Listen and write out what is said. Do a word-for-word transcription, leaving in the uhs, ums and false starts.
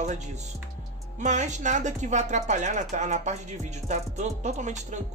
Causa disso. Mas nada que vá atrapalhar na, na parte de vídeo, tá totalmente tranquilo.